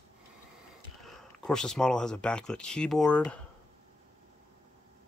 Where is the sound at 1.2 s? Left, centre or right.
Centre.